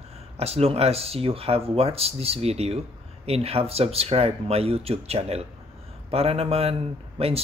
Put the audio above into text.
As long as you have watched this video and have subscribed my YouTube channel. Para naman ma